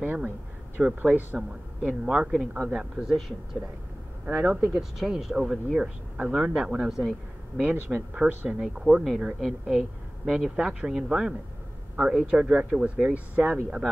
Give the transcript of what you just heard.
Family to replace someone in marketing of that position today. And I don't think it's changed over the years. I learned that when I was a management person, a coordinator in a manufacturing environment. Our HR director was very savvy about